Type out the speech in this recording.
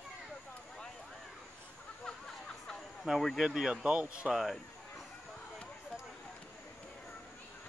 Now we get the adult side.